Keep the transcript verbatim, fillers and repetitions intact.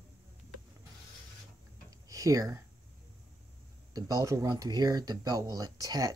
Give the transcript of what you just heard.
Here. The belt will run through here. The belt will attach.